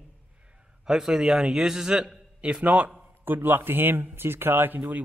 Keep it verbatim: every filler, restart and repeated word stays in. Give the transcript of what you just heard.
Hopefully the owner uses it. If not, good luck to him. It's his car, he can do what he